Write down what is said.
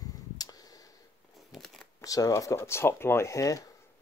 So I've got a top light here.